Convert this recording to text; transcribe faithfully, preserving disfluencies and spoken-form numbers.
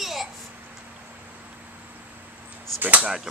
Spectacular.